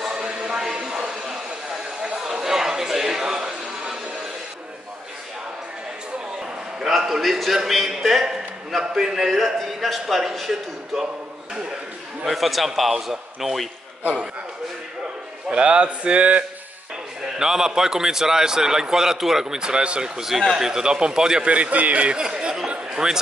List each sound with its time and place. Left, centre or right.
0.0 s a sound: centre
3.3 s music: right
6.4 s a sound: centre
7.1 s a man's voice: centre
12.3 s a man's voice: centre
15.5 s speech: right
17.4 s a man's voice: centre
19.4 s speech: centre
21.5 s a man's voice: right
22.2 s chatter: right
22.8 s a sound: centre